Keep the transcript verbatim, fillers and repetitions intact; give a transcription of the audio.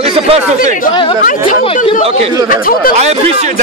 It's a personal thing. I told the Lord. Okay. I told the I appreciate that.